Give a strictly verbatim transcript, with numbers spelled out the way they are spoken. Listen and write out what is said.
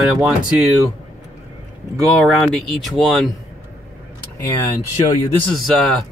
And I want to go around to each one and show you. This is uh,